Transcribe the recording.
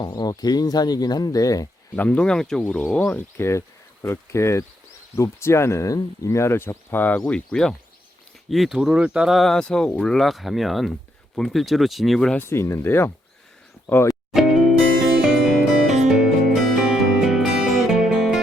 개인산이긴 한데 남동향 쪽으로 이렇게 그렇게 높지 않은 임야를 접하고 있고요. 이 도로를 따라서 올라가면 본필지로 진입을 할 수 있는데요.